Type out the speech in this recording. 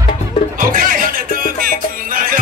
Okay.